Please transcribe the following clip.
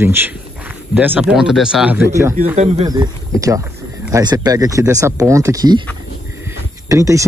Gente, dessa ponta dessa árvore aqui, ó. Aqui, ó. Aí você pega aqui dessa ponta aqui, 35.